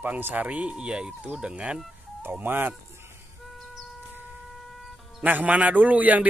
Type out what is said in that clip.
Pangsari yaitu dengan tomat. Nah, mana dulu yang